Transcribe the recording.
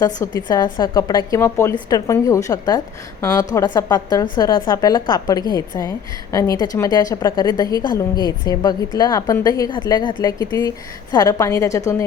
सुतीचा असा कपडा किंवा पॉलिस्टर पण घेऊ शकतात. थोडासा पातळसर असा आपल्याला कापड घ्यायचा आहे आणि त्याच्यामध्ये अशा प्रकारे दही घालून घ्यायचे. बघितलं आपण दही घातल्या घातल्या किती सारं पाणी त्याच्यातून.